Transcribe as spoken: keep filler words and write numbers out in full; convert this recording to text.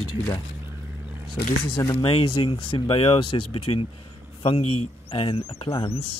Do that. So this is an amazing symbiosis between fungi and plants.